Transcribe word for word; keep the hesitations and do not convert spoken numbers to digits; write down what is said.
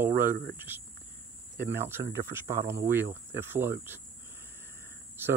Whole rotor. It just, it mounts in a different spot on the wheel. It floats. So.